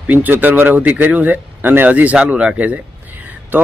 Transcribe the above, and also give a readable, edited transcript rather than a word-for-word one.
75 વર્ષ સુધી કર્યું છે અને હજી ચાલુ રાખે છે. તો.